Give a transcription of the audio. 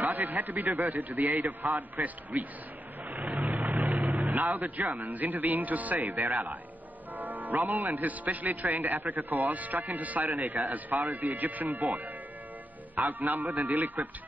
But it had to be diverted to the aid of hard-pressed Greece. Now the Germans intervened to save their ally. Rommel and his specially trained Afrika Korps struck into Cyrenaica as far as the Egyptian border. Outnumbered and ill-equipped,